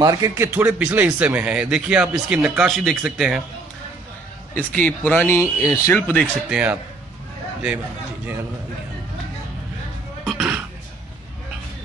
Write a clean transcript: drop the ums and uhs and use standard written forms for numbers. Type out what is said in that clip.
Market के थोड़े पिछले हिस्से में है। देखिए आप इसकी नक्काशी देख सकते हैं, इसकी पुरानी शिल्प देख सकते हैं आप। जय बालाजी, जय हनुमान।